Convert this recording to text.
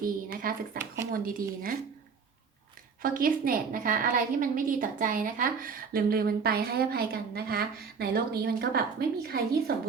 ๆนะคะ ศึกษาข้อมูลดีๆนะ forgiveness นะคะ อะไรที่มันไม่ดีต่อใจนะคะ ลืมๆมันไปให้อภัยกันนะคะ ในโลกนี้มันก็แบบไม่มีใครที่สมบูรณ์